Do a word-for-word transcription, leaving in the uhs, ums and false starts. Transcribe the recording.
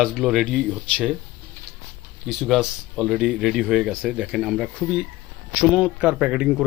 গাছগুলো রেডি হচ্ছে, কিছু গাছ অলরেডি রেডি হয়ে গেছে। দেখেন, আমরা খুবই চমৎকার প্যাকেটিং করে।